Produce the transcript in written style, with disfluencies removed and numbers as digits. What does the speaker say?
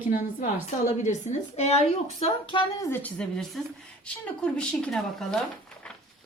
Makineniz varsa alabilirsiniz. Eğer yoksa kendiniz de çizebilirsiniz. Şimdi Kurbiş'inkine bakalım.